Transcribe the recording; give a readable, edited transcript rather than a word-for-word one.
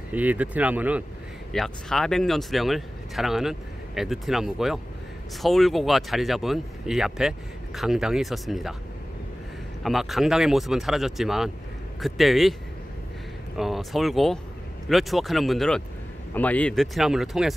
이 느티나무는 약 400년 수령을 자랑하는 느티나무고요. 서울고가 자리 잡은 이 앞에 강당이 있었습니다. 아마 강당의 모습은 사라졌지만 그때의 서울고를 추억하는 분들은 아마 이 느티나무를 통해서.